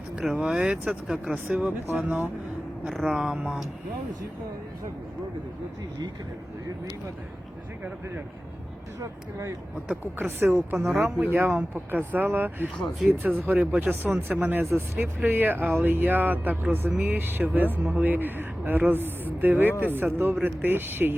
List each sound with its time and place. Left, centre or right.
0.3 s speech: centre
0.9 s speech: centre
1.2 s speech: right
2.8 s speech: centre
10.2 s speech: right
12.7 s speech: centre
13.1 s speech: right